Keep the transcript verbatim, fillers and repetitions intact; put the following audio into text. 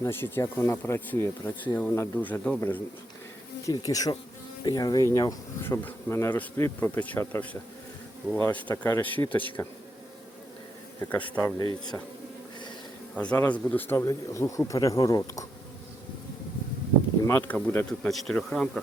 Значить, як вона працює? Працює вона дуже добре. Тільки що я вийняв, щоб в мене розплід попечатався. Була ось така решіточка, яка ставляється. А зараз буду ставити глуху перегородку. І матка буде тут на чотирьох рамках.